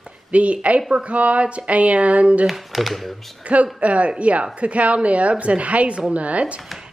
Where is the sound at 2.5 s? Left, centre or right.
Centre.